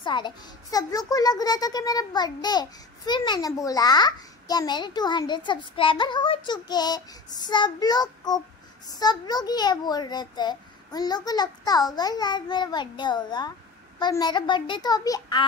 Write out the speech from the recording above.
सारे सब लोग को लग रहा था कि मेरा बर्थडे। फिर मैंने बोला क्या मेरे 200 सब्सक्राइबर हो चुके। सब लोग ये बोल रहे थे, उन लोग को लगता होगा शायद मेरा बर्थडे होगा, पर मेरा बर्थडे तो अभी।